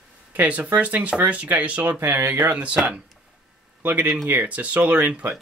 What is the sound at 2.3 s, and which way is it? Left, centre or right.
Speech, right.